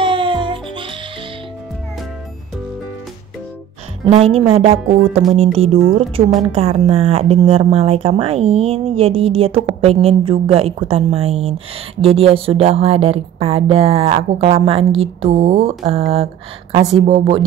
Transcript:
Nah ini Mada aku temenin tidur, cuman karena denger Malaika main, jadi dia tuh kepengen juga ikutan main. Jadi ya sudahlah, daripada aku kelamaan gitu, kasih bobok.